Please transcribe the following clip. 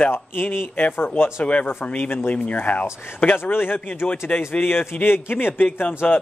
Without any effort whatsoever from even leaving your house. But guys, I really hope you enjoyed today's video. If you did, give me a big thumbs up.